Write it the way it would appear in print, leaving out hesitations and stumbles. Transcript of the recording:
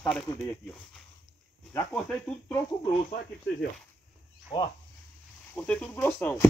Que eu dei aqui, ó. Já cortei tudo tronco grosso, olha aqui pra vocês verem, ó. Ó, cortei tudo grossão.